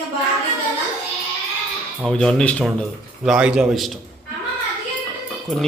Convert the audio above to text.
ఆమెకు జొన్న ఇష్టం ఉండదు, రాగి జావ ఇష్టం. కొన్ని.